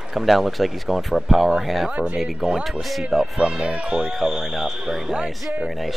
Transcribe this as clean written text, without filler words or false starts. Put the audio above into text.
Come down, looks like he's going for a power half or maybe going to a seatbelt from there, and Corey covering up. Very nice, very nice.